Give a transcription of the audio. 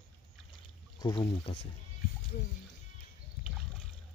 Khubu mu ka se.